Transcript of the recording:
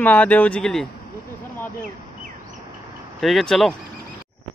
महादेव जी के लिए। महादेव। ठीक है चलो।